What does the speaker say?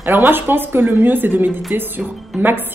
Alors moi, je pense que le mieux, c'est de méditer sur maximum.